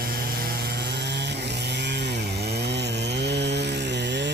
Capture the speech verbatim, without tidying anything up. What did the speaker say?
(no speech)